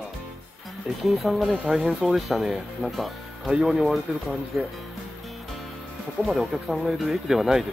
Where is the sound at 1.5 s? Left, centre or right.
Centre.